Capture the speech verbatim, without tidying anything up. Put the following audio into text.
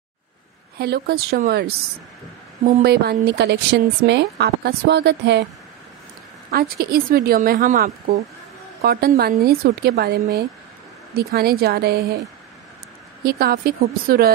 Hello customers, Mumbai Bandhani collections में आपका स्वागत है। आज के इस वीडियो में हम आपको कॉटन बांधनी सूट के बारे में दिखाने जा रहे हैं। ये काफ़ी खूबसूरत।